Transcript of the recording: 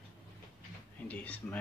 Hindi.